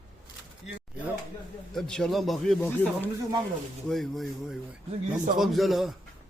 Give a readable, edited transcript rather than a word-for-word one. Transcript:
Ya. Hep dışarıdan bakıyor bakıyor. Sakalımız yok Mahmut abi. Vay vay vay vay. Lan mutfak güzel ha.